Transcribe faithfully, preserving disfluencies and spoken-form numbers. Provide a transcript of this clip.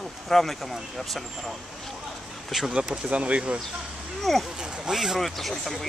Равные команды, абсолютно равные. Почему тогда «Партизан» выигрывает? Ну, выигрывают то, что он там.